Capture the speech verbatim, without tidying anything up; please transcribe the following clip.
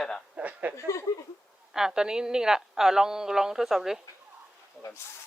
อ่ะ ตอนนี้นิ่งละเออลองลองทดสอบดิ ก่อน